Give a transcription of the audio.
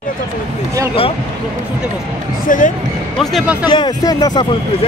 Yeah, Say again? What's the pasta? Yeah, stay in that side for me, please.